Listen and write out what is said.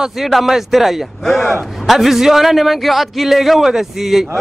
Sii dhammaystiraya Afisyoone nimankii codkii layga wada siiyey.